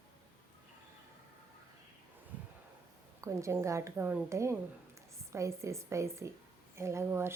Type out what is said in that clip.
కొంచెం ఘాటుగా ఉంటే స్పైసీ స్పైసీ ఎలాగో.